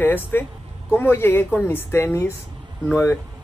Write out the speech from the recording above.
¿Cómo llegué con mis tenis 9?